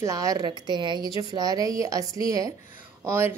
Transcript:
Flower रखते हैं। ये जो फ्लावर है ये असली है और।